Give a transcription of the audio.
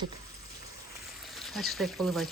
Бачите, як поливають.